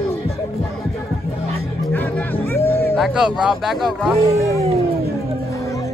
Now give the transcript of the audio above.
Back up, Rob. Back up, Rob.